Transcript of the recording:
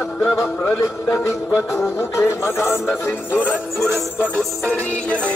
ద్రవ ప్రలిప్త దిగ్వధూముఖే మదాంధ సింధురస్ఫురస్వగుత్తరీయ.